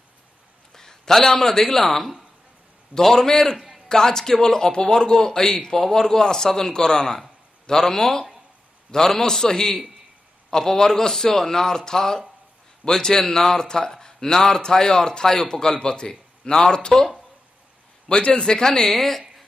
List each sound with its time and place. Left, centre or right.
0.7 s a sound: centre
1.1 s a man's voice: centre
3.2 s a man's voice: centre
3.5 s a sound: centre
3.9 s a man's voice: centre
18.3 s a man's voice: left
18.7 s a man's voice: centre